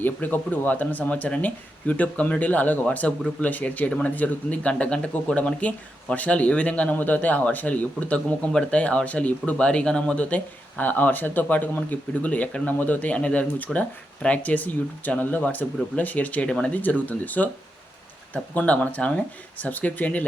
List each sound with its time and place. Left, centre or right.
0.0 s speech: left
18.5 s speech: centre